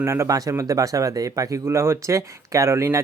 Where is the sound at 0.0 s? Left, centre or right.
Right.